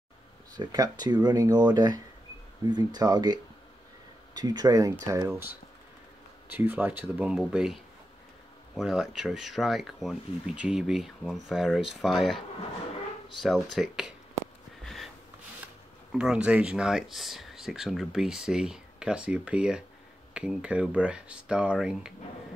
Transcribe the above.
So Cat 2 running order, moving target, 2 trailing tails, 2 Flight of the Bumblebee, 1 Electro Strike, 1 EBGB, 1 Pharaoh's Fire, Celtic, Bronze Age Knights, 600 BC, Cassiopeia, King Cobra, Starring,